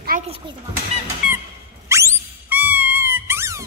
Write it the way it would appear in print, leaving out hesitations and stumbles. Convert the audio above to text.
I can squeeze the ball.